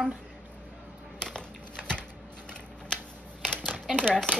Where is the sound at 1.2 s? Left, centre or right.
Left.